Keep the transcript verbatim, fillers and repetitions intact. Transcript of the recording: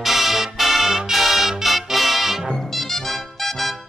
(no speech)